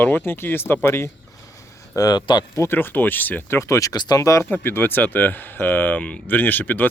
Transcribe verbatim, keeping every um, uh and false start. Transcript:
Воротники і стопорі. Е, Так, по трьохточці. Трьохточка стандартна, під двадцять, е, вірніше, під.